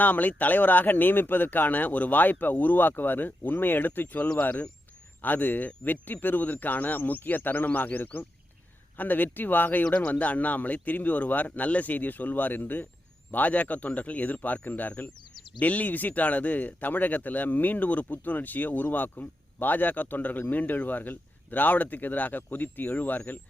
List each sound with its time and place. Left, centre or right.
0.0 s speech: left
9.8 s speech: centre; by 23.4 s left